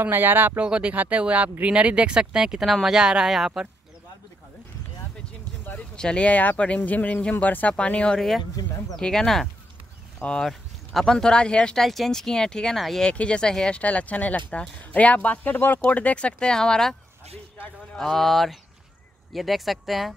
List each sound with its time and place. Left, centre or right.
0.0 s speech: right
0.6 s speech: centre
5.7 s a sound: centre
6.0 s speech: centre
11.8 s speech: centre
13.1 s speech: centre
17.9 s speech: centre